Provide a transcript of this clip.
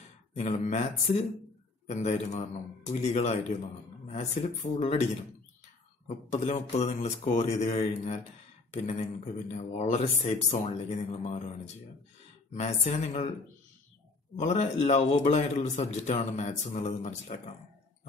നിങ്ങൾ മാത്സിൽ എന്തായിട്ട് മാറണം? പുലികളായിട്ട് മാറണം. മാത്സിൽ ഫുള്ളടിക്കണം. 30-ൽ 30 നിങ്ങൾ സ്കോർ ചെയ്ത് കഴിഞ്ഞാൽ പിന്നെ നിങ്ങൾക്ക് പിന്നെ വളരെ സേഫ് സോണിലേക്ക് നിങ്ങൾ മാറുകയാണ് ചെയ്യുക. മാത്സിനെ നിങ്ങൾ വളരെ ലവബിൾ ആയിട്ടുള്ളൊരു സബ്ജക്റ്റാണ് മാത്സ് എന്നുള്ളത് മനസ്സിലാക്കാം.